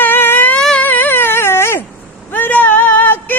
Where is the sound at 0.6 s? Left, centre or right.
Centre.